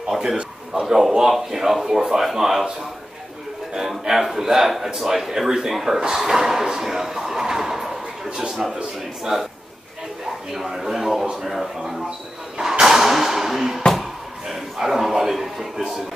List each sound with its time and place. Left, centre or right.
0.0 s a man's voice: centre
1.3 s speech: centre
4.0 s speech: centre
10.5 s speech: centre
12.5 s a sound: centre
14.5 s a man's voice: centre